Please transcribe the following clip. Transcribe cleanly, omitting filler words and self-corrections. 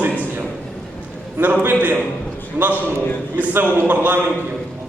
Пропозиція не робити в нашому місцевому парламенті.